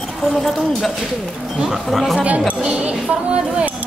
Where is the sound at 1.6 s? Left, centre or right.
Centre.